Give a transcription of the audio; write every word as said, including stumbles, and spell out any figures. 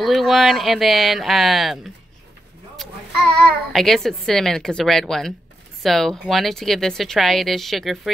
Blue one, and then um, I guess it's cinnamon because the red one. So wanted to give this a try. It is sugar-free.